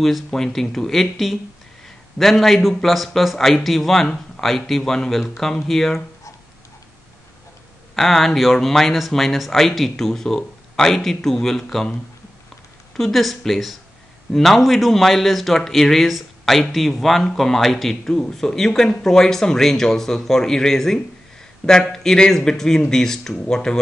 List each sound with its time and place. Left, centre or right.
0.0 s speech: centre
7.9 s speech: centre
12.9 s speech: centre